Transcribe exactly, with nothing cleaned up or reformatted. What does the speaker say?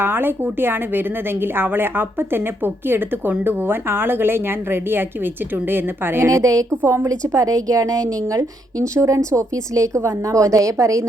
ആളെ കൂട്ടിയാണ് വരുന്നതെങ്കിൽ അവളെ അപ്പം തന്നെ പൊക്കിയെടുത്ത് കൊണ്ടുപോകാൻ ആളുകളെ ഞാൻ റെഡിയാക്കി വെച്ചിട്ടുണ്ട് എന്ന് പറയാം. അങ്ങനെ ദയക്ക് ഫോൺ വിളിച്ച് പറയുകയാണ്, നിങ്ങൾ ഇൻഷുറൻസ് ഓഫീസിലേക്ക് വന്നാൽ. ദയ പറയുന്നു.